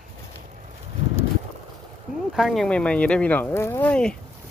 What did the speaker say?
ทางยังใหม่ๆ อยู่เด้พี่น้องเอ้ย